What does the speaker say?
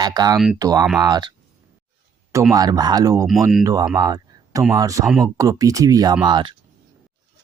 একান্ত আমার। তোমার ভালো মন্দ আমার, তোমার সমগ্র পৃথিবী আমার।